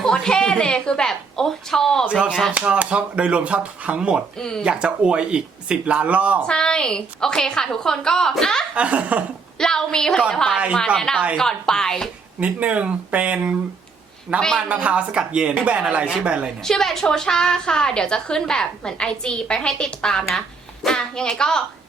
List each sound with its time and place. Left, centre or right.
0.0 s a woman's voice: centre
2.0 s speech: centre
4.4 s a woman's voice: centre
4.6 s speech: centre
6.5 s a woman's voice: centre
8.7 s speech: centre
9.6 s a woman's voice: centre
12.4 s speech: right
16.6 s a woman's voice: centre